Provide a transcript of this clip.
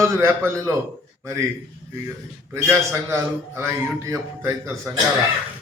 రోజు రేపల్లెలో మరి ప్రజా సంఘాలు అలాగే యూటీఎఫ్ తదితర సంఘాల